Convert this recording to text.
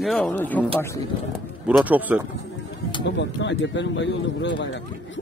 Ya orada çok karşılıydı. Bura çok sert. O baksana depenin bayı oldu, burada bayrak.